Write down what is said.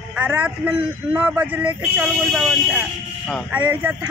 आ रात में 9 बजे लेके चल गइल बावन जा। हाँ। आ एजा।